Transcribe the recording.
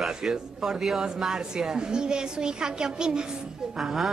Gracias. Por Dios, Marcia. ¿Y de su hija qué opinas? Ah.